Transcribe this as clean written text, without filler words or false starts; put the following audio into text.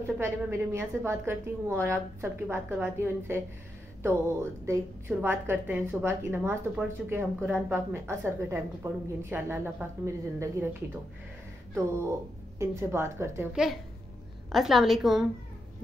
सबसे पहले मैं मेरे मियाँ से बात करती हूँ और आप सबकी बात करवाती हूँ इनसे। तो देख शुरुआत करते हैं। सुबह की नमाज़ तो पढ़ चुके हैं हम, कुरान पाक में असर के टाइम को पढ़ूंगी इंशाअल्लाह, अल्लाह पाक ने मेरी ज़िंदगी रखी तो इनसे बात करते हैं। ओके, अस्सलाम वालेकुम।